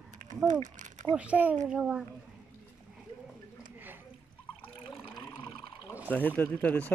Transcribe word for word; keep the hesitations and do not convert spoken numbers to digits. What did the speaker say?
هو کورسه روان. زاهد د دې ته.